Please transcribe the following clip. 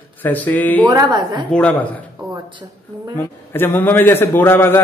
वैसे बोरा बाजार? बोरा बाजार। ओ अच्छा, मुंबई में। अच्छा, मुंबई में जैसे बोरा बाजार।